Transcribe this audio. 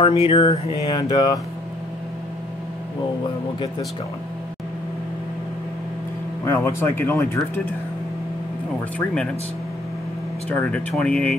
Meter, and we'll get this going. Well, looks like it only drifted over 3 minutes. Started at 28.